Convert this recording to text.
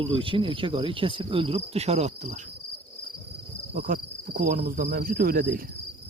Olduğu için erkek arıyı kesip öldürüp dışarı attılar. Fakat bu kovanımızda mevcut öyle değil.